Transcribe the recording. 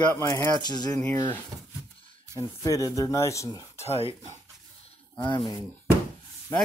Got my hatches in here and fitted. They're nice and tight. I mean,